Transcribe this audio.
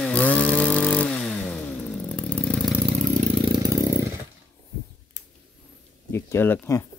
Giật trợ lực ha.